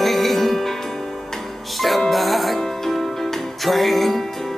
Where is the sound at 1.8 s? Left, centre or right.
Centre.